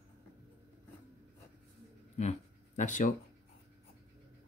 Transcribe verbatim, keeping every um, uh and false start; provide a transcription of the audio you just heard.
Ừ, đáp số.